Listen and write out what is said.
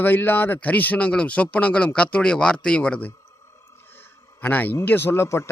தேவையில்லாத தரிசனங்களும் சொப்பனங்களும் கர்த்தருடைய வார்த்தையும் வருது. ஆனால் இங்கே சொல்லப்பட்ட